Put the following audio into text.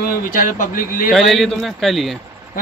बेचारे पब्लिक लिए। क्या ले लिए तुमने, क्या लिए?